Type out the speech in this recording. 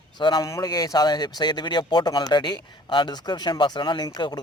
So நம்ம மூலிகை சாதம் செய்யறது வீடியோ போட்டோம் ஆல்ரெடி. அதான் டிஸ்கிரிப்ஷன் பாக்ஸில் வேணால் லிங்க்கு.